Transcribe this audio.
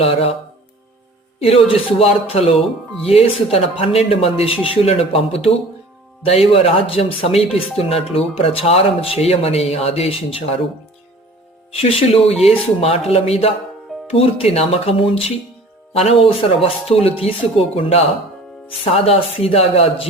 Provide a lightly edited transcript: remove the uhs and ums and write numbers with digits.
ఈరోజు సువార్తలో యేసు తన 12 మంది శిష్యులను పంపుతూ దైవరాజ్యం సమీపిస్తున్నట్లు ప్రచారం చేయమని ఆదేశించారు. శిష్యులు యేసు మాటల మీద పూర్తి నమ్మకముంచి అనవసర వస్తువులు తీసుకోకుండా సాదా సీదాగా.